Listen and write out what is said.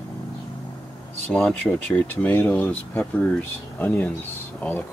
Cilantro, cherry tomatoes, peppers, onions, all the